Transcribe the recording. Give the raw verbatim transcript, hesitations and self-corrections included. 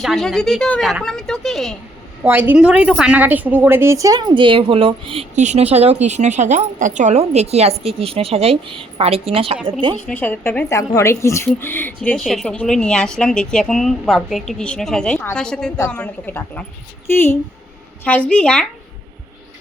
সাজিয়ে দিতে হবে এখন আমি তোকে। কয়দিন ধরেই তো কান্নাকাটি শুরু করে দিয়েছে যে হলো কৃষ্ণ সাজাও কৃষ্ণ সাজাও। তা চলো দেখি আজকে কৃষ্ণ সাজাই পারি কিনা সাজাতে। কৃষ্ণ সাজাতে হবে। তা ঘরে কিছু যে সেই সবগুলো নিয়ে আসলাম, দেখি এখন বাবুকে একটু কৃষ্ণ সাজাই। তার সাথে তো আমার তোকে ডাকলাম। কি সাজবি আর?